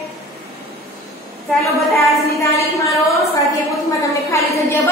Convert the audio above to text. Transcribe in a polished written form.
ચાલો બધા આજની તારીખ મારો. સ્વાધ્યાય પોથીમાં તમને ખાલી જગ્યા.